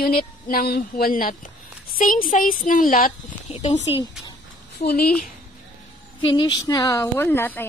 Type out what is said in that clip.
Unit ng Walnut. Same size ng lot. Itong si fully finished na Walnut.